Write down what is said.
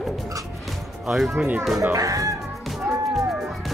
ああいう風に行くんだ。